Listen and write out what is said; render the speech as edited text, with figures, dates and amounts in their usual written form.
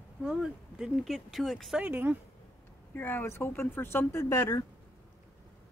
Well, it didn't get too exciting. Here I was hoping for something better.